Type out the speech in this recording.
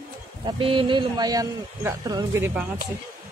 Tapi ini lumayan nggak terlalu gede banget sih.